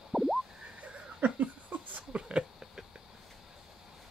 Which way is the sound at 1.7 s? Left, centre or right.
Right.